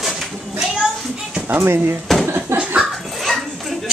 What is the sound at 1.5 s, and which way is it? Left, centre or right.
Speech, right.